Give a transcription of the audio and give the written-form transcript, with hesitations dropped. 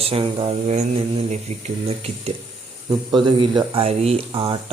Ration കാർഡുകളിൽ നിന്ന് ലഭിക്കുന്ന kit 30 kilo അരി, ആട്ട.